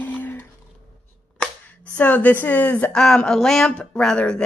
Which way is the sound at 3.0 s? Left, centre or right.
Centre.